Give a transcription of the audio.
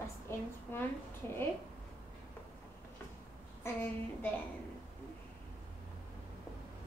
Questions 1, 2, and then.